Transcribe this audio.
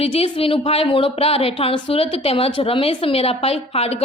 બ્રિજેશ વિનુભાઈ મોણપરા, રહેઠાણ સુરત, તેમજ રમેશ મેરાભાઈ હાડગર.